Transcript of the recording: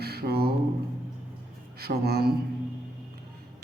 সমান।